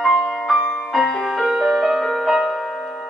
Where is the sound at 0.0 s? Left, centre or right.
Centre.